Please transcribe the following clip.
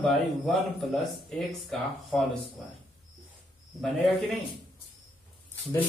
By 1 plus x का whole square बनेगा कि नहीं? बिल्कुल।